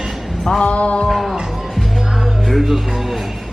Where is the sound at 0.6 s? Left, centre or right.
Left.